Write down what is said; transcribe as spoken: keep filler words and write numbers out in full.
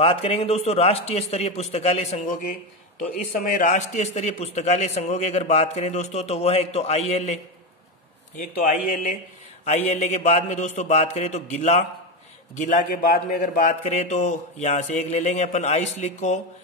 बात करेंगे दोस्तों राष्ट्रीय स्तरीय पुस्तकालय संघों की, तो इस समय राष्ट्रीय स्तरीय पुस्तकालय संघों की अगर बात करें दोस्तों तो वो है एक तो I L A, एक तो I L A, I L A के बाद में दोस्तों बात करें तो गिला, गिला के बाद में अगर बात करें तो यहाँ से एक ले लेंगे अपन आइसलिक को।